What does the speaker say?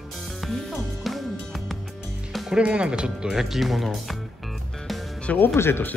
これもなんかちょっと焼き物。それオブジェとして。